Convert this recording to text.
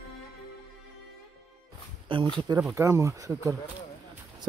Hay mucha piedra para acá, amor. Se